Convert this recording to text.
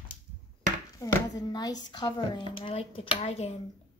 And it has a nice covering. I like the dragon.